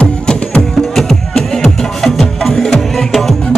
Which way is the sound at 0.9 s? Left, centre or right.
Centre.